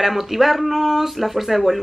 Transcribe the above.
Para motivarnos, la fuerza de voluntad.